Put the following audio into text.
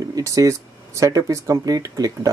It says setup is complete, click done.